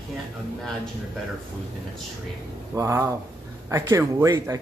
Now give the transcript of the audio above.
Can't imagine a better food than at Sreeni. Wow. I can't wait. I